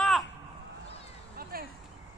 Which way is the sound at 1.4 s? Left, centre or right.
Right.